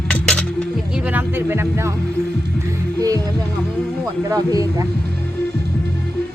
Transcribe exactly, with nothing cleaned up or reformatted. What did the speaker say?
อยากกินไปน้ำติดไปน้ำพี่น้อง เพลงกันเพียงมันม่วนกระดอเพลงกัน